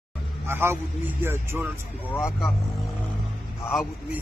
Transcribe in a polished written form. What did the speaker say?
I have with me here Jonathan Oraka. I have with me